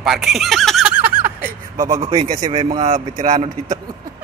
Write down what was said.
Parking. Babaguhin kasi may mga veterano dito.